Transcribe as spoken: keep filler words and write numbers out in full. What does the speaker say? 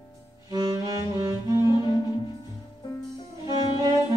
(no speech)